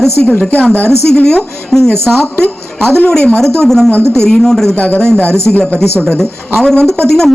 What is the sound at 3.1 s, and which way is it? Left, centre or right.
Speech, centre.